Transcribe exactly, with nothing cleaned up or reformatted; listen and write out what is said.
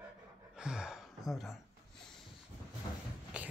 Hold on.